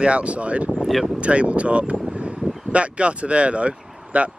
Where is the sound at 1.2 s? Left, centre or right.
Right.